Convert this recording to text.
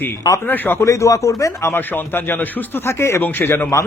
আপনারা সকলেই দোয়া করবেন আমার সন্তান যেন সুস্থ থাকে এবং সে যেন মানুষ।